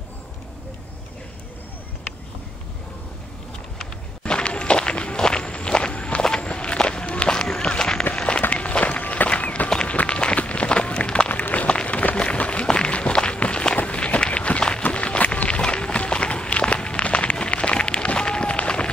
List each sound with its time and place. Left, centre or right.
4.2 s walk: left
8.1 s run: left
9.8 s a sound: left
11.5 s applause: left
12.2 s run: left